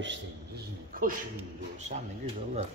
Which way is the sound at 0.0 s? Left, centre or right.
Right.